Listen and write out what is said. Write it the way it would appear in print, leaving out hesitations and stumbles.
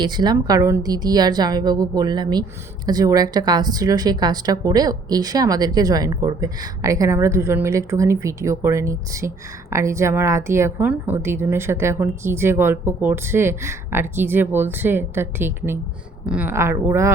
গেছিলাম, কারণ দিদি আর জামাইবাবু বললামই যে ওরা একটা কাজ ছিল, সেই কাজটা করে এসে আমাদেরকে জয়েন করবে। আর এখানে আমরা দুজন মিলে একটুখানি ভিডিও করে নিচ্ছি। আর এই যে আমার আদি এখন ও দিদুনের সাথে এখন কী যে গল্প করছে আর কী যে বলছে তার ঠিক নেই। আর ওরা।